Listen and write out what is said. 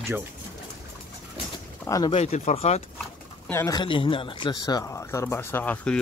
الجو. أنا بيت الفرخات يعني خليه هنا 3 ساعات 4 ساعات كل.